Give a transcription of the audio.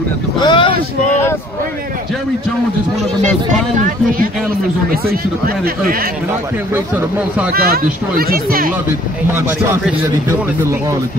Jerry Jones is one of the most vile and filthy animals on the face of the planet Earth, and I can't wait till the Most High God destroys his beloved monstrosity that he built in the middle of Arlington.